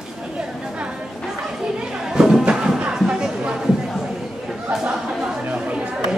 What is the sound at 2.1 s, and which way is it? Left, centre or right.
Music, centre.